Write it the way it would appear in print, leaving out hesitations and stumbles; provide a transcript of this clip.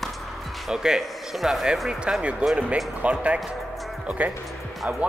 Okay, so now every time you're going to make contact, okay, I want